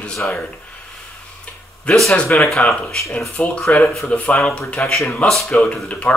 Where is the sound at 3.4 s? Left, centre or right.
Left.